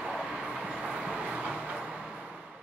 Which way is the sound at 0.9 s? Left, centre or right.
Centre.